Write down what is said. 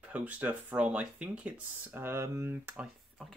Poster from, I think it's, I